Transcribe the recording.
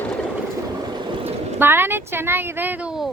ಭಾಳನೇ ಚೆನ್ನಾಗಿದೆ ಇದು.